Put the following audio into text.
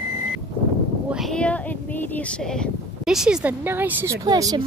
We're here in MediaCity. This is the nicest place in